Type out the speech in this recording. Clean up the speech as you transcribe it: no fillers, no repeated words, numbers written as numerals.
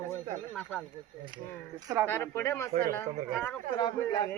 మసాలా. కారపొడి మసాలా.